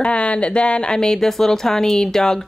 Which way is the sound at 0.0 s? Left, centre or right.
Left.